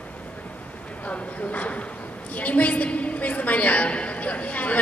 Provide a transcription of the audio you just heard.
Can you raise the mic up? Yeah.